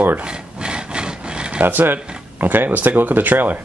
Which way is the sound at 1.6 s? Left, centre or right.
Right.